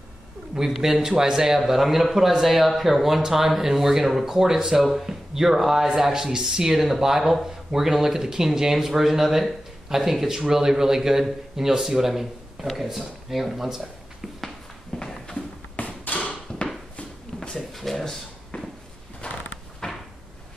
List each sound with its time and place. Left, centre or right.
0.6 s a man's voice: centre
15.0 s walk: centre
15.3 s a sound: left
17.4 s a sound: centre
19.2 s creak: left
19.8 s cupboard open or close: left